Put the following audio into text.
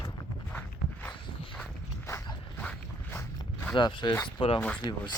Zawsze jest spora możliwość.